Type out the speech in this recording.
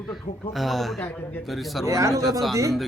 तरी सर्वांनी त्याचा आनंद.